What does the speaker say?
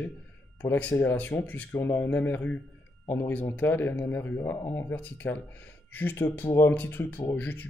Pour l'accélération, puisqu'on a un MRU en horizontal et un MRUA en vertical. Juste pour un petit truc, pour juste.